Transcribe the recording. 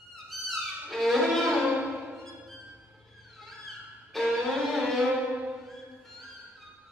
(no speech)